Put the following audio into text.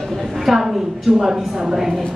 Kami cuma bisa merengek.